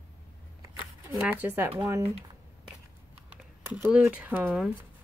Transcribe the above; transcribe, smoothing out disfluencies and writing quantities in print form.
It matches that one blue tone.